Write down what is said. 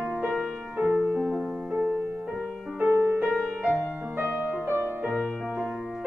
(no speech)